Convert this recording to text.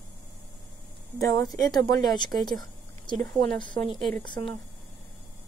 Да, вот это болячка этих телефонов Sony Ericsson.